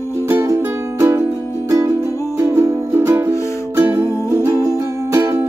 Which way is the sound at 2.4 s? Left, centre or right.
Right.